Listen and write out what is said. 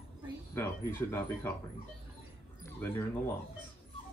Right? No, he should not be coughing. Then you're in the lungs.